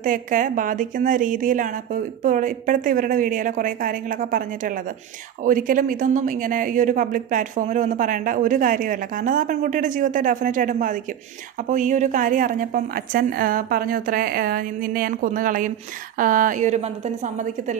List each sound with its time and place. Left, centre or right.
0.0 s speech: right